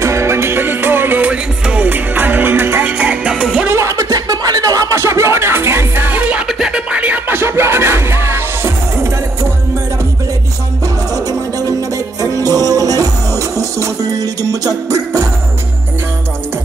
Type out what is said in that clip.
2024 rolling slow. And we not take that double. You don't want me take the money now and mash up round here. You don't want me take the money and mash up round here. Intellectual murder people edition. Talk them down in the bed from you. So if you really give me chat.